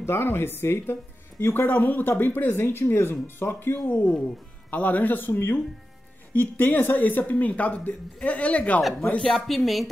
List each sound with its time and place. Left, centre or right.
0.0 s speech: left; by 8.8 s centre
9.3 s speech: centre